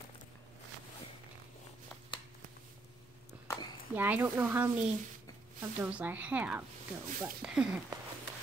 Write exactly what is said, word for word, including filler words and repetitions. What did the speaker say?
Yeah, I don't know how many of those I have, though, but.